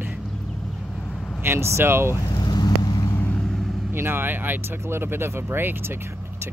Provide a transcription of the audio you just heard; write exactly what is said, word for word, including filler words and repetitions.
And so, you know, I, I took a little bit of a break to, to